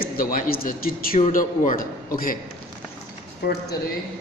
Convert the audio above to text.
The one is the detailed word. Okay. Firstly,